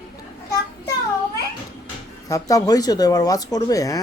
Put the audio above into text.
সাপ হয়েছে তো, এবার ওয়াশ করবে। হ্যাঁ।